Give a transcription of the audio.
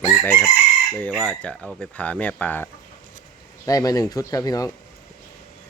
มันไปครับ เลยว่าจะเอาไปผ่าแม่ป่า ได้มาหนึ่งชุดครับพี่น้อง